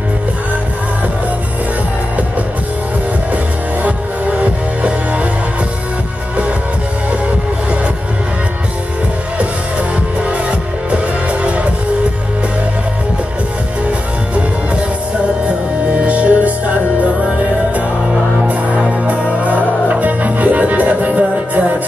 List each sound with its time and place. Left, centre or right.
3.8 s music: right
10.9 s music: right
16.0 s music: right
18.8 s music: right